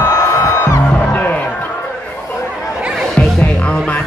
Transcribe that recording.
Yeah. AK on my.